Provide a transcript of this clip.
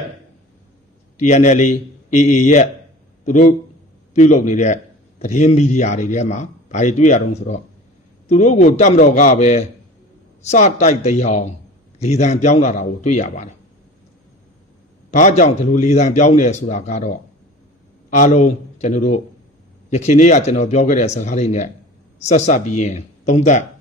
TNLA AA ရဲ့သူတို့ပြုလုပ်နေတဲ့သတင်းမီဒီယာတွေထဲမှာဘာတွေတွေ့ရတုံးဆိုတော့သူတို့ကိုတပ်မတော်ကပဲစတိုက်တယောင်လေသံပြောင်းလာတာကိုတွေ့ရပါတယ်။ဘာကြောင့်ဒီလိုလေသံပြောင်းတယ်ဆိုတာကတော့အားလုံးကျွန်တော်တို့ယခင်နေ့ကကျွန်တော်ပြောခဲ့တဲ့စကားတွေနဲ့ဆက်ဆက်ပြီးရင်သုံးသပ်။